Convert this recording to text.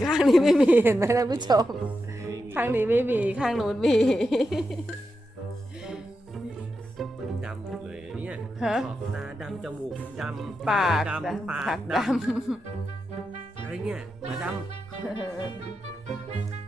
ข้างนี้ไม่มีเห็นไหมท่านผู้ชม ข้างนี้ไม่มีข้างนู้นมี มันดำหมดเลยเนี่ย ฮะ ขอบตาดำจมูกดำ ปาก ดำปาก ดำ อะไรเนี่ยหมาดำ